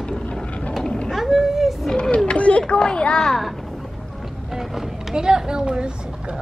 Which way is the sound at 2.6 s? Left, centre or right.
Left.